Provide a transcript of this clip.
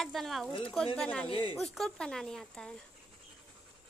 बनवाओ, उसको बनाने आता है।